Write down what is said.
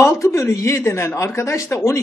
6 bölü y denen arkadaş da 12.